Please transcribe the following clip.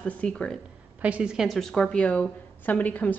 The secret. Pisces, Cancer, Scorpio, somebody comes